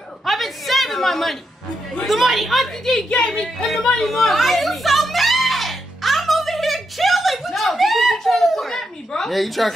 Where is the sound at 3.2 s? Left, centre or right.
Centre.